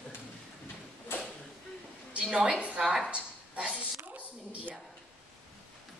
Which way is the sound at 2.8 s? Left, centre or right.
Centre.